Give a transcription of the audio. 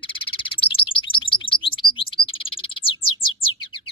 (no speech)